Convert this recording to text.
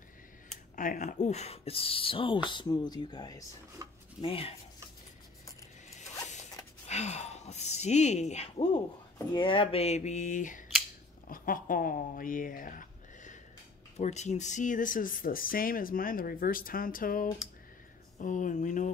Oof, it's so smooth, you guys. Man. Let's see. Ooh, yeah, baby. Oh, yeah. 14C, this is the same as mine, the reverse Tanto. Oh, and we know